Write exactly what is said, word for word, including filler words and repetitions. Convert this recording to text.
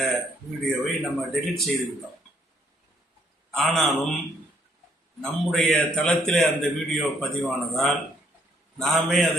வீடியோவை நம்ம டெலிட் செய்து விட்டோம். ஆனாலும் நம்முடைய தளத்திலே அந்த வீடியோ பதிவானதால் நாமே அதை.